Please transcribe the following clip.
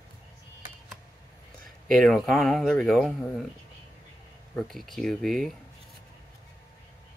Aidan O'Connell, there we go. Rookie QB.